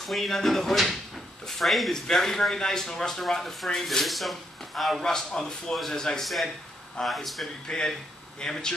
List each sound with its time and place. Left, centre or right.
0.0 s speech: centre
7.6 s speech: centre